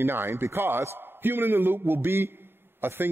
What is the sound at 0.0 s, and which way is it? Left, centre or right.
A man's voice, right.